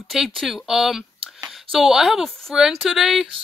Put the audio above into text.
Take two. So I have a friend today.